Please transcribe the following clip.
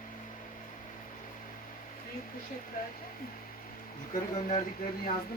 Büyük poşet verecek mi? Yukarı gönderdiklerini yazdım.